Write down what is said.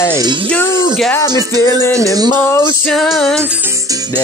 You got me feeling emotions.